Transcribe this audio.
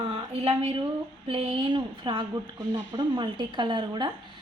ఇలా మీరు plain frock కుట్టుకున్నప్పుడు multi colour కూడా.